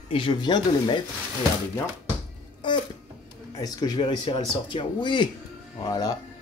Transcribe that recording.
Et je viens de le mettre, regardez bien. Hop. Est-ce que je vais réussir à le sortir? Oui. Voilà.